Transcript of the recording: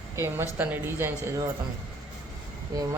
કે મસ્તની ડિઝાઇન છે, જુઓ તમે. એ.